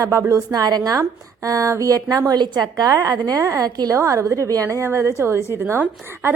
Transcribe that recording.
ബബ്ലൂസ് നാരങ്ങ, വിയറ്റ്നാം വെളിച്ചക്ക, അതിന് കിലോ 60 രൂപയാണ്. ഞാൻ വെറുതെ ചോദിച്ചിരുന്നു.